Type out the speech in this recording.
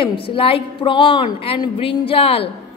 Like prawn and brinjal.